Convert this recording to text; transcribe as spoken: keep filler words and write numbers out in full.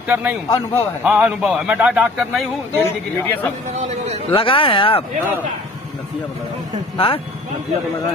Doctor नहीं हूँ, अनुभव है। हाँ अनुभव है, मैं डॉक्टर नहीं हूँ। लगाए हैं आप? हाँ?